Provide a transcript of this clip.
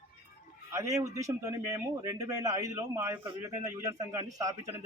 అదే ఉద్దేశంతో మేము 2005లో మా యొక్క వివేకానంద యువజన సంఘాన్ని స్థాపించడం.